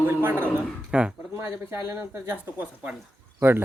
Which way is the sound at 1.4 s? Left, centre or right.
Right.